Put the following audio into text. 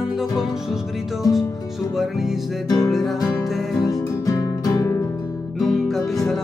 Con sus gritos su barniz de tolerantes. Nunca pisa la